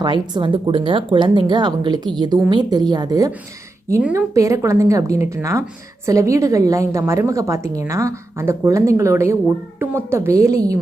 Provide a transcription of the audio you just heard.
Rights வந்து கொடுங்க. குழந்தைங்க அவங்களுக்கு எதுவுமே தெரியாது. இன்னும் பேர குழந்தைங்க அப்படின்னுட்டுனா சில வீடுகளில் இந்த மருமக பார்த்தீங்கன்னா அந்த குழந்தைங்களுடைய ஒட்டுமொத்த வேலையும்.